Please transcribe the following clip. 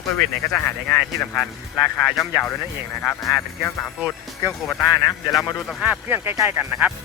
Service เนี่ยก็จะหาได้ง่ายที่สำคัญราคาย่อมเยาด้วยนั่นเองนะครับเป็นเครื่อง3สูบเครื่องคูโบต้านะเดี๋ยวเรามาดูสภาพเครื่องใกล้ๆกันนะครับ